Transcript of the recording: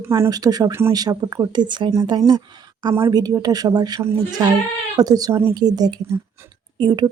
মানুষ তো সবসময় সাপোর্ট করতে চায় না, তাই না? আমার ভিডিওটা সবার সামনে যায়, অথচ অনেকেই দেখে না। ইউটিউব।